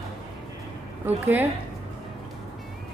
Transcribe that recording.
Okay.